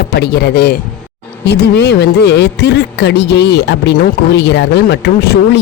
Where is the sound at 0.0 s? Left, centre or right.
Left.